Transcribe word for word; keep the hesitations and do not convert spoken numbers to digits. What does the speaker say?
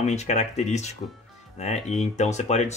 Realmente característico, né? E então você pode